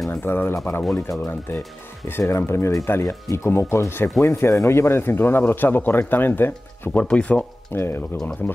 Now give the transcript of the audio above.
En la entrada de la parabólica durante ese Gran Premio de Italia, y como consecuencia de no llevar el cinturón abrochado correctamente, su cuerpo hizo lo que conocemos.